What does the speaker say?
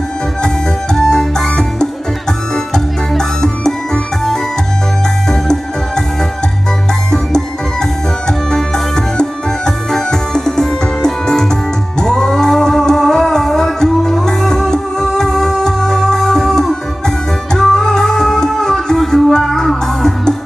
(no speech)